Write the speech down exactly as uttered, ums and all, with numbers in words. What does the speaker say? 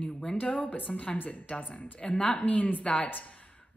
New window, but sometimes it doesn't. And that means that